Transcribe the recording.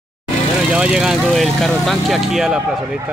Bueno, ya va llegando el carro tanque aquí a la plazoleta.